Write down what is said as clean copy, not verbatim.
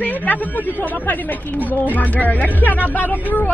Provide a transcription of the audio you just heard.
You have to put it over for the making go over, girl. You cannot bad up the road.